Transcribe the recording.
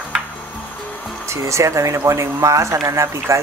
Si desean también le ponen más ananá picada.